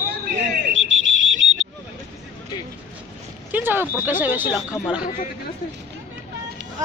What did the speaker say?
¿Quién sabe por qué se ve así la cámara?